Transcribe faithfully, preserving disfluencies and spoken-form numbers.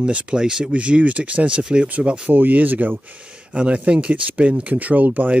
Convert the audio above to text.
This place. It was used extensively up to about four years ago, and I think it's been controlled by